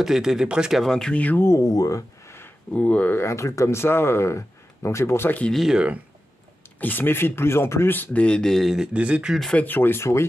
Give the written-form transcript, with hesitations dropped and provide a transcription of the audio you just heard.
T'es presque à 28 jours ou un truc comme ça. Donc c'est pour ça qu'il dit, il se méfie de plus en plus des études faites sur les souris.